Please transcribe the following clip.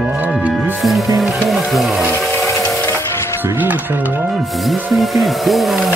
は流線形のトーマスだ。次に来たのは流線形ゴーラ。